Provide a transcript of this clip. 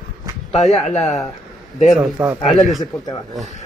طايع على داير على les épaules تاعه.